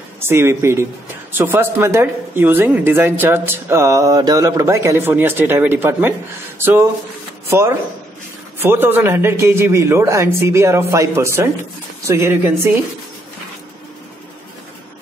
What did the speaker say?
CVPD. So first method using design chart developed by California State Highway Department. So for 4100 kgV load and CBR of 5%. So here you can see.